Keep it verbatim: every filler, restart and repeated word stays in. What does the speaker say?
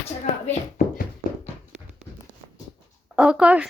Çak abi. Arkadaşlar.